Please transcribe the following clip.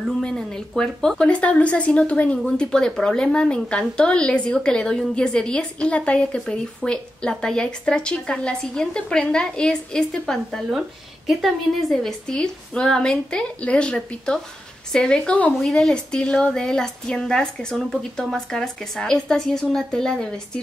Volumen en el cuerpo. Con esta blusa sí no tuve ningún tipo de problema, me encantó, les digo que le doy un 10 de 10 y la talla que pedí fue la talla extra chica. La siguiente prenda es este pantalón que también es de vestir. Nuevamente, les repito, se ve como muy del estilo de las tiendas que son un poquito más caras que Zara. Esta sí es una tela de vestir.